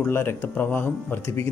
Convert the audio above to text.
രക്തപ്രവാഹം വർദ്ധിപ്പിക്കുന്ന.